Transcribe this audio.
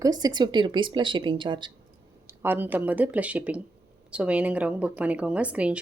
₹650 plus shipping charge, 650 plus shipping. So வேணுங்கிறவங்க book பண்ணிக்கோங்க. Screen.